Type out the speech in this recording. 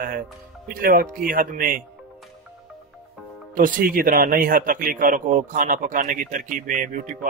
है। पिछले वक्त की हद में तौसी की तरह नई हद तख्लीकारों को खाना पकाने की तरकीबें, ब्यूटी।